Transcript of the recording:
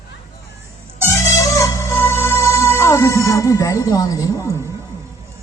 Arkasından Dilber'le devam edelim, olur mu?